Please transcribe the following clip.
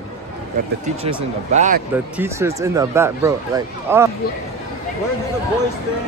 Got the teachers in the back. The teachers in the back, bro. Like, oh. Where do the boys stay?